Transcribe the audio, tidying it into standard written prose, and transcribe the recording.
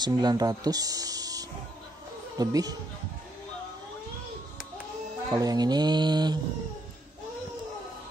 900 lebih. Kalau yang ini.